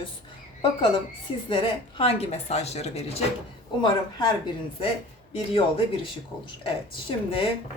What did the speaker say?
Bakalım sizlere hangi mesajları verecek? Umarım her birinize bir yol ve bir ışık olur. Evet, şimdi.